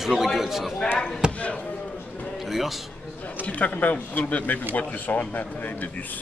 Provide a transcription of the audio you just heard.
Really good. So, anything else? Can you talk about a little bit maybe what you saw in Matt today? Did you